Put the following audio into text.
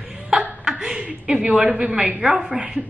If you want to be my girlfriend.